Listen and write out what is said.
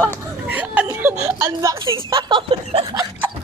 Unboxing sound.